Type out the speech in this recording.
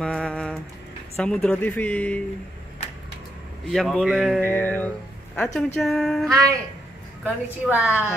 Samudra TV yang boleh Acung Chan. Hai, konnichiwa.